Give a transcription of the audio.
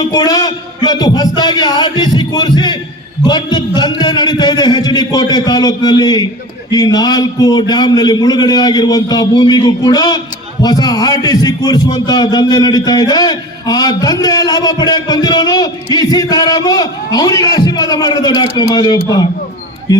ಕೂಡ ಇವತ್ತು ಹೊಸದಾಗಿ RTC ಕೂರಿಸಿ ದೊಡ್ಡ ದಂಧೆ ನಡೀತಾ ಇದೆ HD ಕೋಟೆ ತಾಲೂಕಿನಲ್ಲಿ. ಈ 4 ಡ್ಯಾಮ್ ನಲ್ಲಿ ಮುಳುಗಡೆ ಆಗಿರುವಂತಹ ಭೂಮಿಗೂ ಕೂಡ ಹೊಸ RTC ಕೂರಿಸುವಂತಹ ದಂಧೆ ನಡೀತಾ ಇದೆ. ಆ ದಂಧೆ ಲಾಭ ಪಡೆಯಕ್ಕೆ ಬಂದಿರೋನು ಈ ಸೀತಾರಾಮ. ಅವನಿಗೆ ಆಶೀರ್ವಾದ ಮಾಡಿರೋದು ಡಾಕ್ಟರ್ ಮಹದೇವಪ್ಪ.